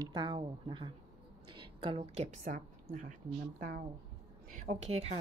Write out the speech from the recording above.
เต้านะคะ กะโหลกเก็บทรัพย์นะคะถุงน้ำเต้า โอเคค่ะ